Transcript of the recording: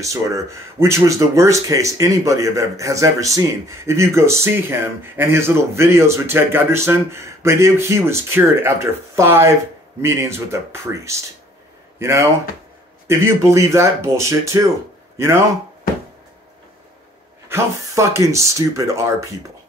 Disorder, which was the worst case anybody has ever seen. If you go see him and his little videos with Ted Gunderson, but he was cured after 5 meetings with a priest. You know? If you believe that bullshit too, you know? How fucking stupid are people?